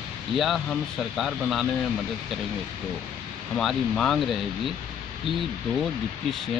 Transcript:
या हम सरकार बनाने में मदद करेंगे तो हमारी मांग रहेगी कि 2 डिप्टी सीएम।